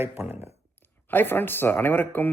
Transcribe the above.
பண்ணுங்கள். Hi friends, அனைவருக்கும்.